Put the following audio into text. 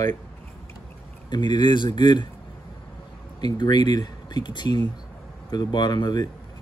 I mean, it is a good and graded Picatinny for the bottom of it.